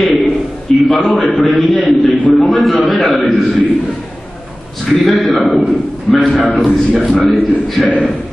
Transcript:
Il valore preminente in quel momento è avere la legge scritta. Scrivetela voi, ma intanto che sia una legge certa.